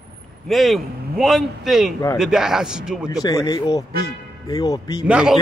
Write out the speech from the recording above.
Name one thing that has to do with the break. You saying they off beat. They off beat. Not only